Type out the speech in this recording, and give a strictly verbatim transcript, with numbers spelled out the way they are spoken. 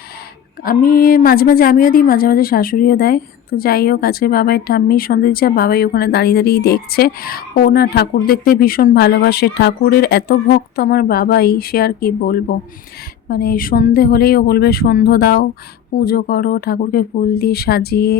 আমি মাঝে মাঝে আমিও দিই, মাঝে মাঝে শাশুড়িও দেয়। তো যাই হোক, আজকে বাবাই ঠাম্মি সন্ধ্যে দিচ্ছে, বাবাই ওখানে দাঁড়িয়ে দাঁড়িয়ে দেখছে। ও না ঠাকুর দেখতে ভীষণ ভালোবাসে, ঠাকুরের এত ভক্ত আমার বাবাই, সে আর কি বলবো। মানে সন্ধে হলেই ও বলবে সন্ধ্যে দাও, পুজো করো, ঠাকুরকে ফুল দিয়ে সাজিয়ে।